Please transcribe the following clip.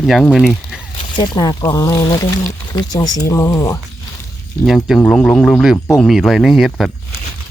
หยังมื้อนี้ เช็ดหน้ากล่องใหม่นะเด้อ มันคือจังสีมัว ๆ ยังจึงหลงๆ ลืมๆ โป้งมีดไว้ในเห็ดผัด